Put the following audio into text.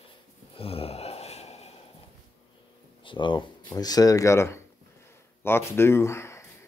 So, like I said, I got a lot to do.